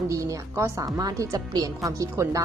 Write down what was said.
ดีเนี่ยก็สามารถที่จะเปลี่ยนความคิดคนได้